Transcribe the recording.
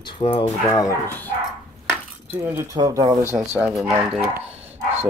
$12. $212 on Cyber Monday. So.